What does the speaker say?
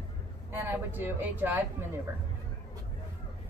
And I would do a jibe maneuver.